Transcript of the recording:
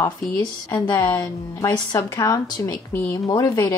Coffees, and then my sub count to make me motivated.